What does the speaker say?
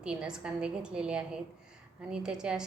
3च कांदे घेतलेले आहेत आणि त्याचे असे.